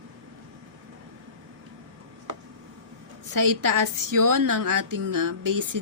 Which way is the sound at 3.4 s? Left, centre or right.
Right.